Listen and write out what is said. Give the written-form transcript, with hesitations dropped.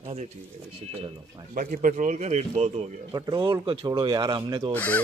हाँ जी, ठीक है जी, शुक्र। चलो। बाकी पेट्रोल का रेट बहुत हो गया। पेट्रोल को छोड़ो यार, हमने तो दो।